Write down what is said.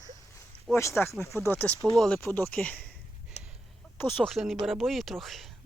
Ось так ми подоти спололи, подоки посохлені барабої трохи.